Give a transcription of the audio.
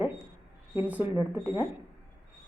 Insulin എടുത്തിട്ട് ഞാൻ.